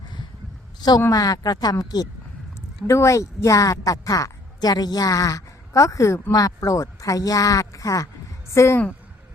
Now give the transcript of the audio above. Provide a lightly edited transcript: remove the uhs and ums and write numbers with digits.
ทรงมากระทำกิจ ด้วยยาตถจริยา ก็คือมาโปรดพระญาติค่ะ ซึ่ง